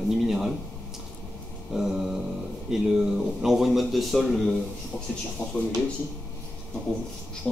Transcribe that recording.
Ni minéral. Et là on voit une mode de sol, je crois que c'est de chez François Mullet aussi. Donc je pense.